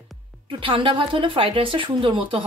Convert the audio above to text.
একটু ঠান্ডা ভাত হলে ফ্রাইড রাইসটা সুন্দর মতো।